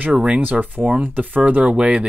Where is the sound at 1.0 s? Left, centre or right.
Right.